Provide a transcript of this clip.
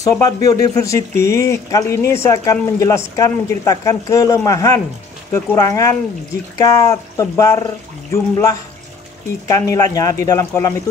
Sobat Biodiversity, kali ini saya akan menjelaskan, menceritakan kelemahan, kekurangan jika tebar jumlah ikan nilanya di dalam kolam itu.